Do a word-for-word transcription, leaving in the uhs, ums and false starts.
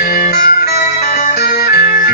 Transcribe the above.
(no speech)